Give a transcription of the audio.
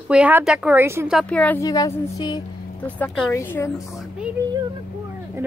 We have decorations up here, as you guys can see. Those decorations. Baby unicorn. And